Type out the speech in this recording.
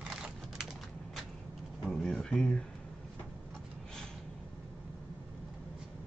What do we have here?